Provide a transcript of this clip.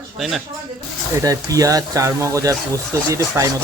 তাই না? এটা পেঁয়াজ, চারমগজ আর পোস্ত দিয়ে একটু ফ্রাই মতো।